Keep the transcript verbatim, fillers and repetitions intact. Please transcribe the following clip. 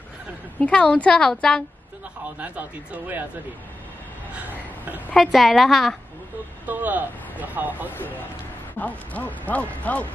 你看我们车好脏，真的好难找停车位啊，这里太窄了哈。我们都兜了有好好久了。跑跑跑跑。